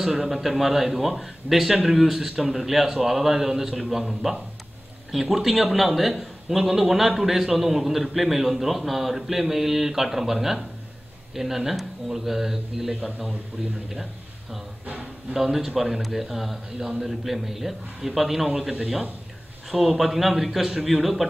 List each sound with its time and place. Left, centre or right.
0.1 s a man's voice: centre
15.5 s a man's voice: centre
17.2 s a man's voice: centre